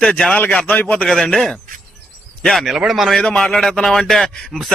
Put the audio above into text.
జనాలకి అర్థమైపోద్ది కదండి. యా నిలబడి మనం ఏదో మాట్లాడేస్తున్నామంటే.